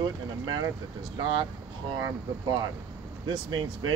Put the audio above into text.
It in a manner that does not harm the body. This means.